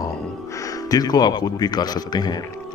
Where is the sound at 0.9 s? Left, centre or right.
Left.